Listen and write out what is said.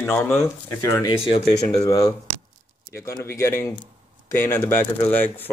Normal if you're an ACL patient as well. You're going to be getting pain at the back of your leg.